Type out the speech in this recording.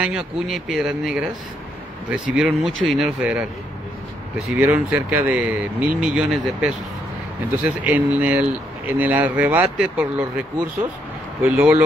Año Acuña y Piedras Negras recibieron mucho dinero federal, recibieron cerca de 1,000 millones de pesos. Entonces, en el arrebate por los recursos, pues luego.